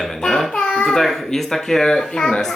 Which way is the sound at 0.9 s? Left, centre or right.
Centre.